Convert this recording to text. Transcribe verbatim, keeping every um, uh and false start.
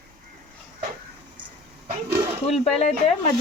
ఉల్లిపాయలు అయితే మధ్య.